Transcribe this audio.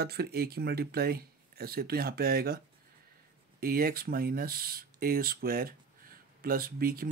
फिर ए की मल्टीप्लाई ऐसे, तो यहाँ पे आएगा a x minus a square plus b की।